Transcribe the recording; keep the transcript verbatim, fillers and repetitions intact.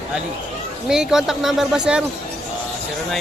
Ali. May contact number ba, sir? Uh, zero nine.